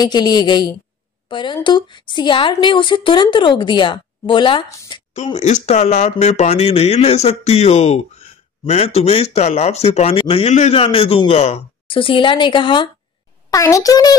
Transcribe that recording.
के लिए गई, परंतु सियार ने उसे तुरंत रोक दिया। बोला, तुम इस तालाब में पानी नहीं ले सकती हो, मैं तुम्हें इस तालाब से पानी नहीं ले जाने दूंगा। सुशीला ने कहा, पानी क्यों नहीं?